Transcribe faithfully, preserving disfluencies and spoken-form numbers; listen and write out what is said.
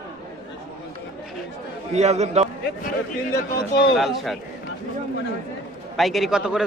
পেঁয়াজের দাম। লাল শাক পাইকারি কত করে?